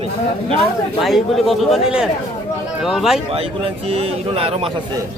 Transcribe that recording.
ভাই, এগুলি কত নিলেন হেলাল ভাই? ভাই, এগুলো আনছি, এগুলো আরো মাছ আছে।